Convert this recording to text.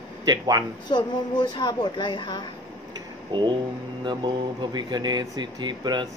7 วัน สวดมนต์บูชาบทอะไรคะ โอมนะโมพระพิฆเนศสิทธิประ